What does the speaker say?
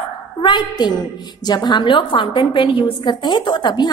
writing. जब हम लोग fountain pen use करते हैं तो तभी।